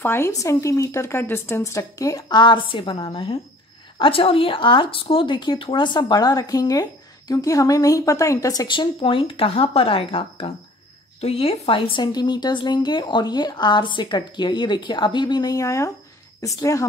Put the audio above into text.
5 centimetre का distance रख के आर से बनाना है। अच्छा, और ये आर्क्स को देखिए थोड़ा सा बड़ा रखेंगे क्योंकि हमें नहीं पता इंटरसेक्शन पॉइंट कहाँ पर आएगा आपका। तो ये 5 सेंटीमीटर्स लेंगे और ये आर से कट किया। ये देखिए अभी भी नहीं आया, इसलिए हम।